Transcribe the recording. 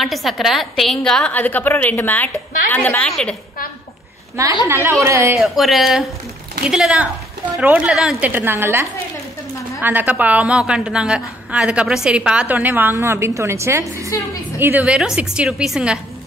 நாட்டு சர்க்கரை, தேங்காய், அதுக்கப்புறம் 2 மேட். அந்த மேட் எடு. மேட் நல்லா ஒரு ஒரு இதில் தான் ரோட்ல தான் வித்துட்டு இருந்தாங்கல்ல, அந்த அக்கா பாவமாக உட்காந்துருந்தாங்க. அதுக்கப்புறம் சரி பார்த்தோன்னே வாங்கணும் அப்படின்னு தோணுச்சு. இது வெறும் 60 ருபீஸுங்க.